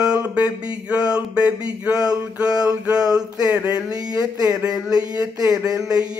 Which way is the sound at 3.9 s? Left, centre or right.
Right.